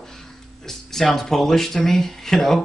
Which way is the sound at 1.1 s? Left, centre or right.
Centre.